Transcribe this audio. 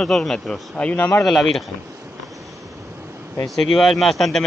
2 metros. Hay una mar de la Virgen. Pensé que iba a ser bastante.